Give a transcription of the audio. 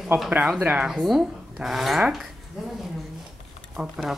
Oprav dráhu. Tak. Oprav.